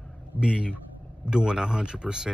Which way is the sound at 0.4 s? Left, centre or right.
Right.